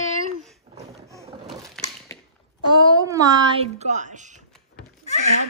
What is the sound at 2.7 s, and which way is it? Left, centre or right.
Speech, centre.